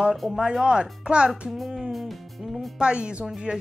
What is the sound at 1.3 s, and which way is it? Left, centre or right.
Speech, centre.